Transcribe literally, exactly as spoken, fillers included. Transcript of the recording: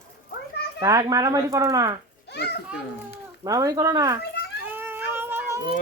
থাক, মারামারি করো না, মারামারি করো না।